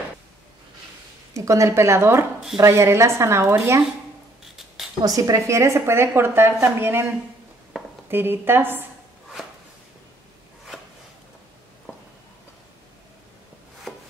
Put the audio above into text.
Y con el pelador rallaré la zanahoria, o si prefiere se puede cortar también en tiritas.